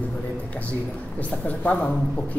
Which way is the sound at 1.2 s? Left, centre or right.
Left.